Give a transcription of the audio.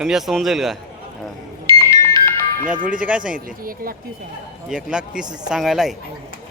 कमी जास्त होऊन जाईल का? हां. आणि या जोडीचे काय सांगितले? 1,30,000. 1,30,000 सांगायला आहे.